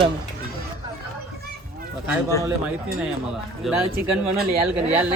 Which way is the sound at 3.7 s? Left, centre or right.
Centre.